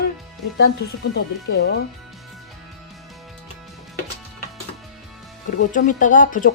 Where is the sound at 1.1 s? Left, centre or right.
Left.